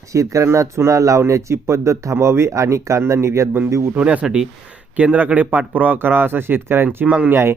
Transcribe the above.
शेतकऱ्यांना चुना लावण्याची पद्धत थांबवावी आणि कांदा निर्यात बंदी उठवण्यासाठी केंद्राकडे पाठपुरावा करावा, असं शेतकऱ्यांची मागणी आहे.